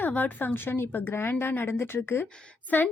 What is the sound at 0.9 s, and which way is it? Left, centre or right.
Speech, left.